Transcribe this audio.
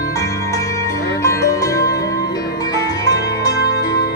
(no speech)